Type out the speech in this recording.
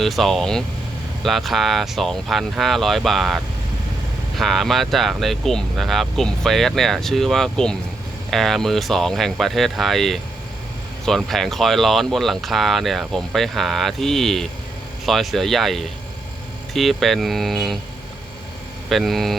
อสอง ราคา 2,500 บาท หามาจากในกลุ่มนะครับ กลุ่มเฟซเนี่ยชื่อว่ากลุ่มแอร์มือสองแห่งประเทศไทย ส่วนแผงคอยล์ร้อนบนหลังคาเนี่ยผมไปหาที่ ซอยเสือใหญ่ ที่เป็น